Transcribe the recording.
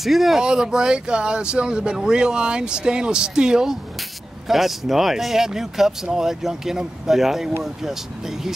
See that? All the brake cylinders have been relined, stainless steel. That's nice. They had new cups and all that junk in them, but they were just, he